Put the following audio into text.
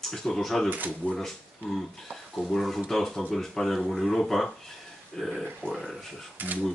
Estos 2 años con buenos resultados tanto en España como en Europa, pues es muy